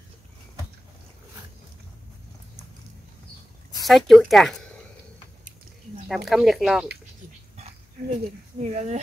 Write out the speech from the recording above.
ซอยจุจ้ะ ตามคำเรียกร้อง นี่แล้วเลย